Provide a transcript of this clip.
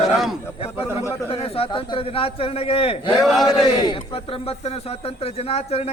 79ನೇ ಸ್ವಾತಂತ್ರ್ಯ ದಿನಾಚರಣೆಗೆ, 79ನೇ ಸ್ವಾತಂತ್ರ್ಯ ದಿನಾಚರಣೆ.